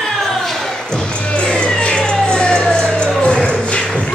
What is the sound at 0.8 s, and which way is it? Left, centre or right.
Music, centre.